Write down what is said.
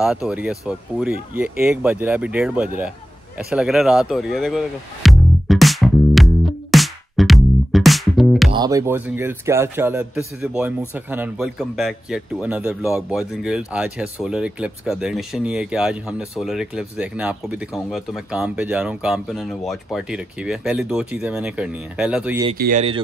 रात हो रही है इस वक्त पूरी, ये 1 बज रहा है, अभी 1:30 बज रहा है, ऐसा लग रहा है रात हो रही है। देखो देखो। हाँ भाई boys and girls, क्या हाल चाल है? This is your boy Musa Khan and welcome back yet to another vlog. Boys and girls, आज है सोलर इक्लिप्स का दिन। मिशन ये है कि आज हमने सोलर इक्लिप्स देखना है, आपको भी दिखाऊंगा। तो मैं काम पे जा रहा हूँ, काम पे उन्होंने वॉच पार्टी रखी हुई है। पहले दो चीज़ें मैंने करनी है। पहला तो ये कि यार ये जो